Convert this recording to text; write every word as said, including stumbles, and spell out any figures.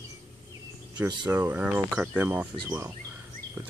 Just so, and I'm gonna cut them off as well. But